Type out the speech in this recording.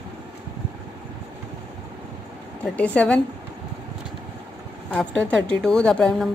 37. After 32, the prime number.